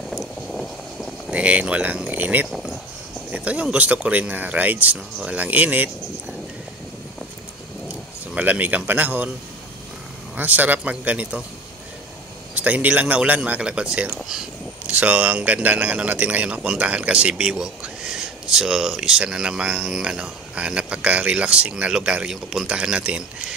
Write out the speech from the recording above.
Then walang init, no? Ito yung gusto ko rin na rides, no? Walang init. So, malamig ang panahon. Masarap magganito. Basta hindi lang naulan, mga kalakwatsero. So ang ganda ng ano natin ngayon, no? Puntahan kasi Baywalk. So isa na namang ano, napaka-relaxing na lugar yung pupuntahan natin.